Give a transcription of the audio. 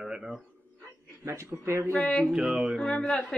Right now. Magical fairy. Ray, Go. Remember that